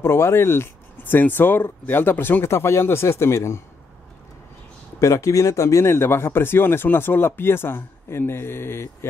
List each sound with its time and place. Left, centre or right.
0.0 s speech: left
5.0 s speech: left
5.9 s speech: left